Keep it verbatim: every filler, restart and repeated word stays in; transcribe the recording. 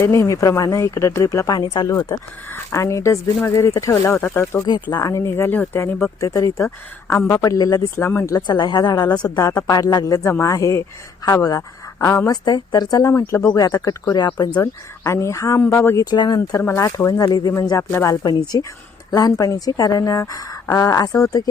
नेहमीप्रमाणे इकडं ड्रीपला पाणी चालू होतं आणि डस्टबिन वगैरे इथं ठेवला होता, तर तो घेतला आणि निघाले होते. आणि बघते तर इथं आंबा पडलेला दिसला. म्हटलं चला, ह्या झाडाला सुद्धा आता पाड लागले जमा आहे. हा बघा, अं, मस्त आहे. तर चला म्हटलं बघूया आता, कट करूया आपण जाऊन. आणि हा आंबा बघितल्यानंतर मला आठवण झाली ती म्हणजे आपल्या बालपणीची, लहानपणीची. कारण अं, असं होतं की.